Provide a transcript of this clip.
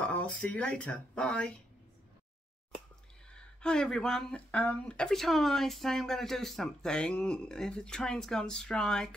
I'll see you later. Bye. Hi everyone. Every time I say I'm going to do something, if the train's gone strike.